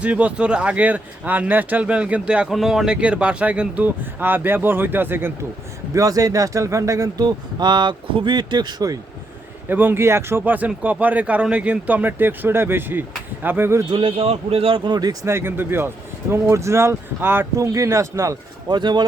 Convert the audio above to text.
25 বছর আগের national fan কিন্তু এখনও অনেকের বাসায় কিন্তু ব্যবহার হইতে আছে কিন্তু। Because এই ন্যাশনাল ফ্যানটা কিন্তু খুবই টেকসই এবং কি 100% কপারের কারণে কিন্তু আপনার টেকসইটা বেশি। আপনার জ্বলে যাওয়ার পুড়ে যাওয়ার কোনো রিস্ক নাই কিন্তু বিয়স। এবং অরিজিনাল টুঙ্গি ন্যাশনাল অরিজিনাল।